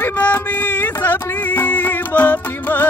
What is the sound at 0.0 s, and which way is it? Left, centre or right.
Music, left.